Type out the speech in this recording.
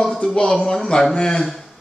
Walking through Walmart, I'm like, man,